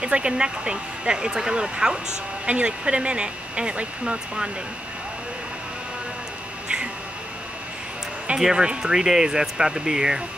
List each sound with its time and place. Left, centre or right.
0.0 s speech: centre
8.4 s speech: centre